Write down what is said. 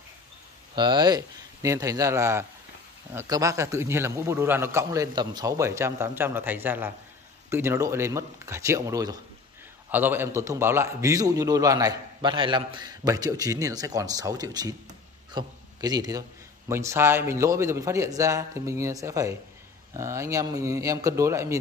Đấy, nên thành ra là các bác tự nhiên là mỗi một đôi loa nó cõng lên tầm 600, 700, 800 là thành ra là tự nhiên nó đội lên mất cả triệu một đôi rồi. Do vậy em Tuấn thông báo lại, ví dụ như đôi loa này bát 25 7,9 triệu thì nó sẽ còn 6,9 triệu. Không, cái gì thế thôi. Mình sai, mình lỗi, bây giờ mình phát hiện ra thì mình sẽ phải anh em mình em cân đối lại, em nhìn.